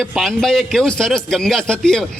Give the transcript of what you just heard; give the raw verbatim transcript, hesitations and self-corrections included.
પાનબાઈએ કેવું સરસ ગંગા સતીએ.